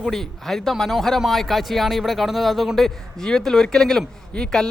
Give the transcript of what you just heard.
കൂടി ഹരിത മനോഹരമായ കാഴ്ചയാണ് ഇവിടെ കാണുന്നത്. അതുകൊണ്ട് ജീവിതത്തിൽ ഒരിക്കലെങ്കിലും ഈ.